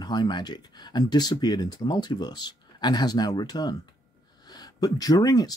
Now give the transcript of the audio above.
High Magic and disappeared into the multiverse, and has now returned. But during its